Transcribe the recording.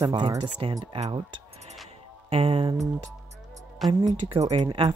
Something to stand out. And I'm going to go in.